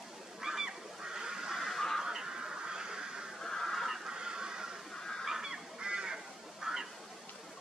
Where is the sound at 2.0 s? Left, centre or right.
Centre.